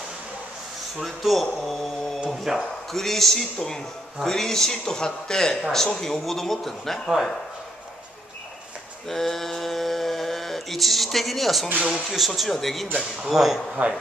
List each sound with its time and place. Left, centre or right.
0.9 s speech: centre
2.9 s a man's voice: centre
9.0 s mantra: centre
12.1 s speech: centre
13.8 s speech: right